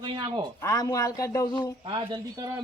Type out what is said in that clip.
કરી નાખો. હા, હું હાલ કરી દઉં છું. હા, જલ્દી કરો.